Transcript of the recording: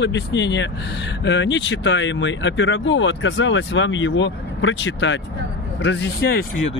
Объяснение нечитаемый, а Пирогова отказалась вам его прочитать, разъясняя следующее.